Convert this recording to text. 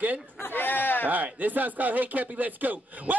Good? Yeah. All right, this song's called Hey Kempy, Let's Go.